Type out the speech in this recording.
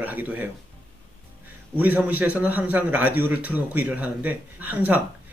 하기도 해요. 우리 사무실에서는 항상 라디오를 틀어놓고 일을 하는데 항상